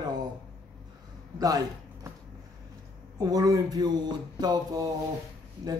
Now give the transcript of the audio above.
Però dai, un volume in più dopo nel.